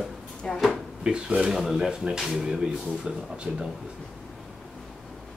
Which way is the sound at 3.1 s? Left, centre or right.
Centre.